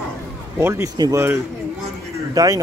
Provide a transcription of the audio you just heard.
Walt Disney World Dino.